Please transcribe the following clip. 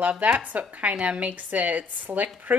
Love that. So it kind of makes it slick proof.